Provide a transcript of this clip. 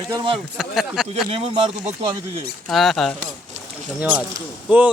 ह्याच्यावर मार, तू तुझे नेमून मार, तू बघतो आम्ही तुझे. हा हा, धन्यवाद हो.